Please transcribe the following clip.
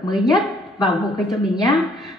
Mới nhất và ủng hộ kênh cho mình nhé.